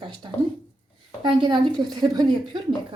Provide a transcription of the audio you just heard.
Kaç tane. Ben genelde köfteleri böyle yapıyorum ya.